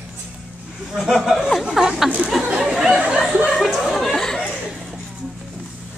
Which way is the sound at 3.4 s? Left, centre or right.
Centre.